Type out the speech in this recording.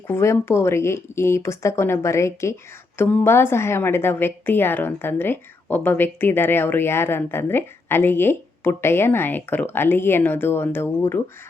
ಕುವೆಂಪು ಅವರಿಗೆ ಈ ಪುಸ್ತಕವನ್ನು ಬರೆಯೋಕ್ಕೆ ತುಂಬ ಸಹಾಯ ಮಾಡಿದ ವ್ಯಕ್ತಿ ಯಾರು ಅಂತಂದರೆ, ಒಬ್ಬ ವ್ಯಕ್ತಿ ಇದ್ದಾರೆ. ಅವರು ಯಾರು ಅಂತಂದರೆ ಅಲಿಗೆ ಪುಟ್ಟಯ್ಯ ನಾಯಕರು. ಅಲಿಗೆ ಅನ್ನೋದು ಒಂದು ಊರು.